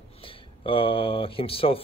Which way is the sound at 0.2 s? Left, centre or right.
Centre.